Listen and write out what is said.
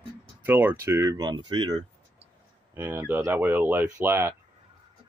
filler tube on the feeder, and that way it'll lay flat.